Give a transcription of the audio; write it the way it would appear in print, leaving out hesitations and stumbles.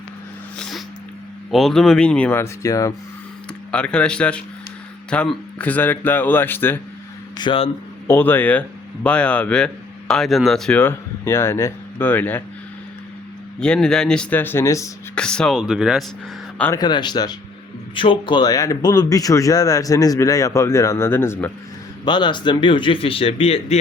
Oldu mu bilmiyorum artık ya. Arkadaşlar, tam kızarıklığa ulaştı. Şu an odayı bayağı bir aydınlatıyor. Yani böyle. Yeniden isterseniz, kısa oldu biraz. Arkadaşlar, çok kolay. Yani bunu bir çocuğa verseniz bile yapabilir, anladınız mı? Balastın bir ucu fişe, bir diğer